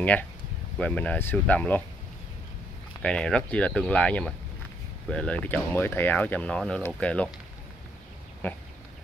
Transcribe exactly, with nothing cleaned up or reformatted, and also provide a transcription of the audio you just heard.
Nha. Về mình uh, sưu tầm luôn. Cây này rất chi là tương lai nha mà. Về lên cái chậu mới thay áo cho nó nữa là ok luôn. Này.